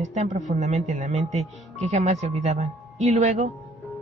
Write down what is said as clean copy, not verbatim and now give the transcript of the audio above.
Tan profundamente en la mente que jamás se olvidaban. Y luego.